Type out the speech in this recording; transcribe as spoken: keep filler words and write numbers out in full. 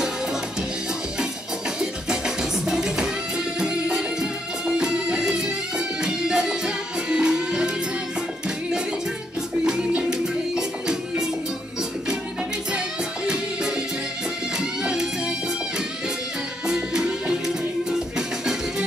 Baby, take me free. Baby, take me free. Baby, take me free. Baby, take me free. Baby, take me free. Baby, take me free. Baby, take me free. Baby, take me free. Baby, take me free. Baby, take me free. Baby, take me free.